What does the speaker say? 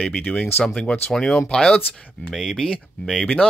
They be doing something with 21 Pilots? Maybe, maybe not.